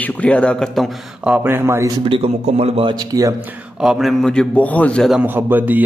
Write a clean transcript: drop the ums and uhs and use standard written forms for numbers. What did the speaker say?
शुक्रिया अदा करता हूँ। आपने हमारी इस वीडियो को मुकम्मल वॉच किया, आपने मुझे बहुत ज़्यादा मोहब्बत दी।